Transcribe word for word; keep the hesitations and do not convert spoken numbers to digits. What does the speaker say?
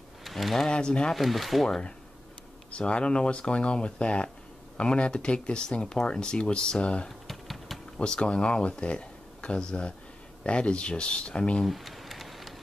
And that hasn't happened before. So I don't know what's going on with that. I'm gonna have to take this thing apart and see what's uh, what's going on with it, 'cause uh, that is just, I mean,